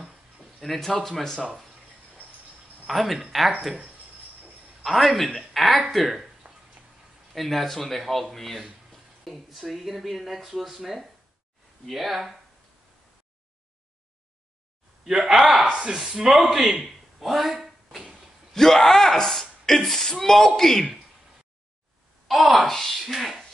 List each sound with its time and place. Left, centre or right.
0.0 s a sound: centre
0.6 s speech: centre
2.2 s a sound: left
2.9 s speech: centre
4.8 s speech: centre
7.3 s speech: centre
15.0 s speech: centre
15.6 s speech: right; by 20.8 s centre
22.3 s speech: centre